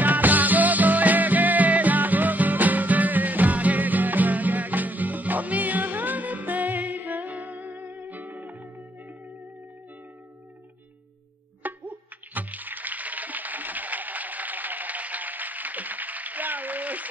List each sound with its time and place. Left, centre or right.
0.0 s music: right
11.6 s music: right